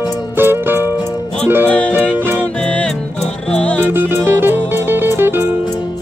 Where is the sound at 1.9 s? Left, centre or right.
Right.